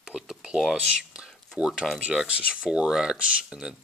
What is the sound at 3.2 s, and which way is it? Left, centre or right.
Speech, centre.